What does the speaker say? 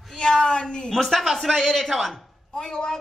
Yani? Mustafa siba yereeta wano. Oyo.